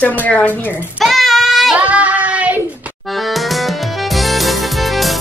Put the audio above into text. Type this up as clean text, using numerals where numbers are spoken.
Somewhere on here. Bye! Bye!